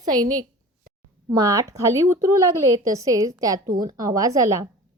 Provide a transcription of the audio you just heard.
सैनिक माठ खाली उतरू लागले तसेच त्यातून आवाज आला.